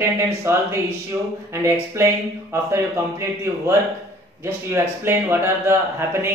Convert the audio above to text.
And solve the issue and explain after you complete the work. Just you explain what are the happening.